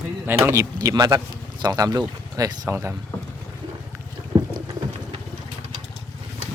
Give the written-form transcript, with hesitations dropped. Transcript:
ไหนน้องหยิบมาสักสองสามลูกเฮ้ยสองสาม